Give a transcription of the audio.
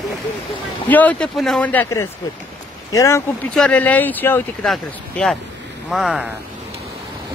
Ia uite până unde a crescut. Eram cu picioarele aici, ia uite cât a crescut. Iar. Ma.